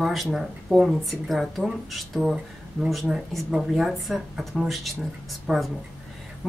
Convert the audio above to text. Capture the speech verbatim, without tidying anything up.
Важно помнить всегда о том, что нужно избавляться от мышечных спазмов.